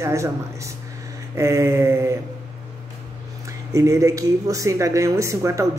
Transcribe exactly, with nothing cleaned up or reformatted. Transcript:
Reais a mais. É... E nele aqui você ainda ganha um e cinquenta ao